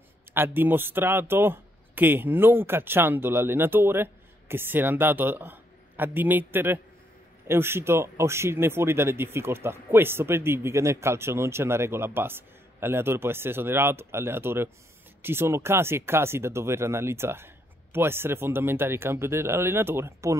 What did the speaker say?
Ha dimostrato che non cacciando l'allenatore, che si era andato a dimettere, è riuscito a uscirne fuori dalle difficoltà. Questo per dirvi che nel calcio non c'è una regola base. L'allenatore può essere esonerato, l'allenatore... Ci sono casi e casi da dover analizzare. Può essere fondamentale il cambio dell'allenatore, può